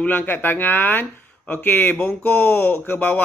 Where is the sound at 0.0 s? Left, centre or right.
Left.